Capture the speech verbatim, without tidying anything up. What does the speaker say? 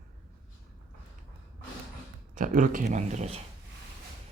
자, 이렇게 만들어져.